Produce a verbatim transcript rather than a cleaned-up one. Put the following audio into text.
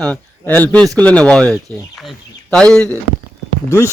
LP স্কুলে নেওয়া হয়েছে। তাই দুই।